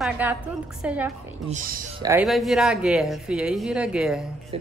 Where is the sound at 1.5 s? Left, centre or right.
Right.